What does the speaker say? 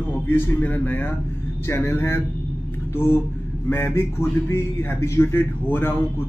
Obviously मेरा नया channel है तो मैं भी खुद भी हैबिचुएटेड हो रहा हूँ खुद।